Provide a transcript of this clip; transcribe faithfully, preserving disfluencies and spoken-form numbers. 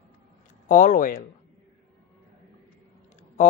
Allwell.